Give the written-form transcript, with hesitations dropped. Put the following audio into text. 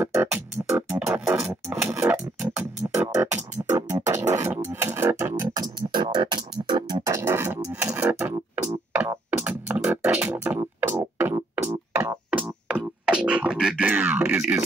Is.